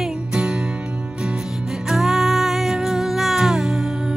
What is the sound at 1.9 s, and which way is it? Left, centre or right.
Music, centre.